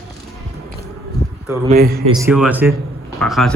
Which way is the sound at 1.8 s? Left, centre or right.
Right.